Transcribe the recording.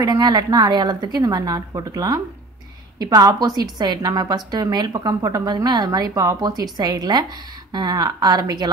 விடுங்க, இல்லாட்டினா அடையாளத்துக்கு இந்த மாதிரி நாட் போட்டுக்கலாம். இப்போ ஆப்போசிட் சைடு நம்ம ஃபஸ்ட்டு மேல் பக்கம் போட்டோம் பார்த்திங்கன்னா, அது மாதிரி இப்போ ஆப்போசிட் சைடில் ஆரம்பிக்கலாம்.